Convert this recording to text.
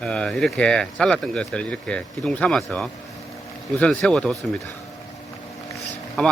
이렇게 잘랐던 것을 이렇게 기둥 삼아서 우선 세워뒀습니다. 아마.